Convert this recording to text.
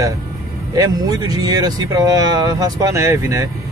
É muito dinheiro assim pra raspar neve, né?